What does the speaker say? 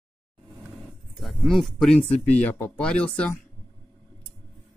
Так, ну, в принципе, я попарился.